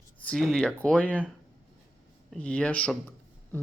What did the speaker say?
Ціль якої є, щоб.